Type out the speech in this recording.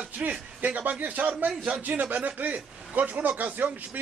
Chrij, que nkab'an kij xarmey xanchina b'enaq ri' k'o jun ocasión.